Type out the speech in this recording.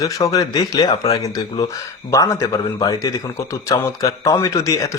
সহকারে দেখলে আপনারা কিন্তু এগুলো বানাতে পারবেন বাড়িতে। দেখুন কত চমৎকার টমেটো দিয়ে এত